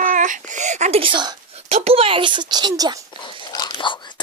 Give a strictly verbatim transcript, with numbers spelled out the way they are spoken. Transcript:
안 되겠어. 더 뽑아야겠어, 젠장.